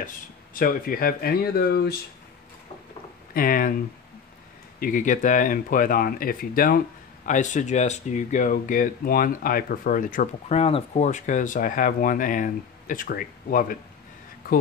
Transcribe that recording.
Yes. So if you have any of those, and you could get that and put it on. If you don't, I suggest you go get one. I prefer the Triple Crown, of course, because I have one and it's great. Love it.